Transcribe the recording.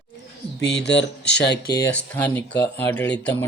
ಬೀದರ್ ಶಾಖೆಯ ಸ್ಥಾನಿಕ ಆಡಳಿತ.